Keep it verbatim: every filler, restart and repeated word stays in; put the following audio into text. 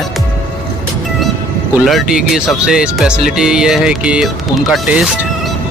कुल्हड़ टी की सबसे स्पेशलिटी ये है कि उनका टेस्ट।